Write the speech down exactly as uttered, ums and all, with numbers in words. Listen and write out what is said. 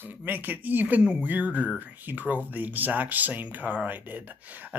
make it even weirder, he drove the exact same car I did.